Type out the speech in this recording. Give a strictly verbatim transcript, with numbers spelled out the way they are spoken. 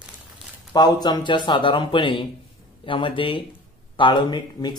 पाव चमचा साधारणपणे यामध्ये काळं मीठ मिक्स.